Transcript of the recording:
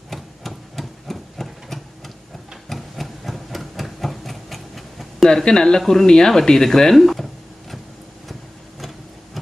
இருக்கு நல்ல குருணியாக வெட்டி இருக்கிறேன்.